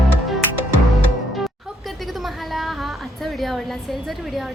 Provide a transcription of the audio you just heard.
Hope करते की तुम्हाला हा आजचा व्हिडिओ आवडला असेल. जर व्हिडिओ.